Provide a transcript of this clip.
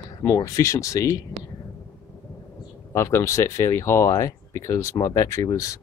More efficiency. I've got them set fairly high because my battery was